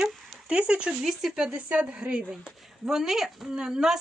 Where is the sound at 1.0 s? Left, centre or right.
Centre; by 2.2 s right.